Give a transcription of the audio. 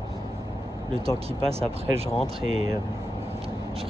Le temps qui passe, après je rentre et je